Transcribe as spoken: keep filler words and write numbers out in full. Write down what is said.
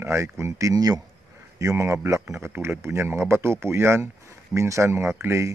Ay continue yung mga block na katulad po niyan. Mga bato po yan, minsan mga clay.